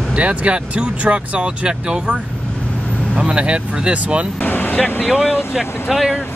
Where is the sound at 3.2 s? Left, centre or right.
Right.